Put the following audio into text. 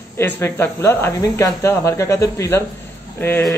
Espectacular, a mí me encanta la marca Caterpillar.